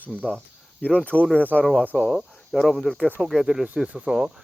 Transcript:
이런 좋은 회사를 와서 여러분들께 소개해 드릴 수 있어서.